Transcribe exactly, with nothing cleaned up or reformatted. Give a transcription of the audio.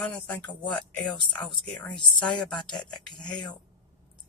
Trying to think of what else I was getting ready to say about that that could help.